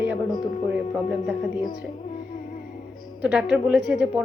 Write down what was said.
আবার নতুন করে প্রবলেম দেখা দিয়েছে। তো ডাক্তার বলেছে যে